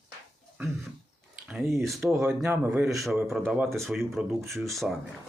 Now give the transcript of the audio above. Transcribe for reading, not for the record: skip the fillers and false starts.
І з того дня ми вирішили продавати свою продукцію самі.